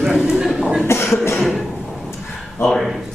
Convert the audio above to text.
Alright.